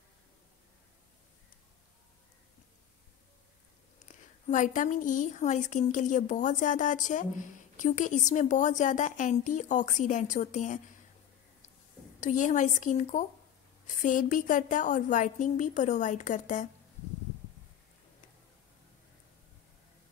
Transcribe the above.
Vitamin E हमारी skin के लिए बहुत ज़्यादा अच्छा है क्योंकि इसमें बहुत ज़्यादा एंटीऑक्सीडेंट्स होते हैं, तो ये हमारी स्किन को फेड भी करता है और वाइटनिंग भी प्रोवाइड करता है।